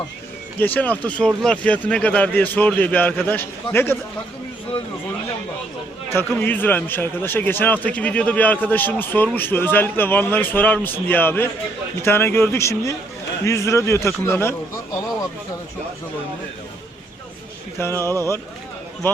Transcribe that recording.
Geçen hafta sordular fiyatı ne kadar diye sor diye bir arkadaş. Ne kadar? Takım 100 lira diyoruz. Oynuyor onlar. Takım 100 liraymış arkadaşlar. Geçen haftaki videoda bir arkadaşımız sormuştu. Özellikle Vanları sorar mısın diye abi. Bir tane gördük şimdi. 100 lira diyor takımlarına. Orada ala var bir tane çok güzel oynuyor. Bir tane ala var.